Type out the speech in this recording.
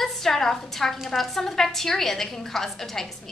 Let's start off with talking about some of the bacteria that can cause otitis media.